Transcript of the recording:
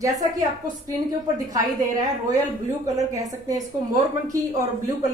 जैसा कि आपको स्क्रीन के ऊपर दिखाई दे रहा है, royal blue colour कह सकते हैं इसको, मोरपंखी और ब्लू कलर।